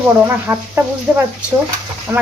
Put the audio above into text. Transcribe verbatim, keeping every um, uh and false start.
বড়, আমার হাতটা বুঝতে পারছো আমার।